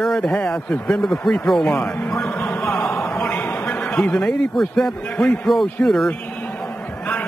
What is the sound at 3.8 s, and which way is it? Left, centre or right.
A man's voice, centre.